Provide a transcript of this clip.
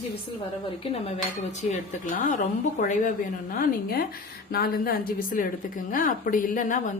Whistle வர வரைக்கும் நம்ம வேக வச்சு எடுத்துக்கலாம். ரொம்ப குழைவாக வேணும்னா நீங்கள் 4லேருந்து 5 விசில் எடுத்துக்கோங்க. அப்படி இல்லைன்னா வந்து